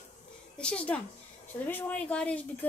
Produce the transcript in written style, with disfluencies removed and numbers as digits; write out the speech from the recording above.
This is dumb. So the reason why I got it is because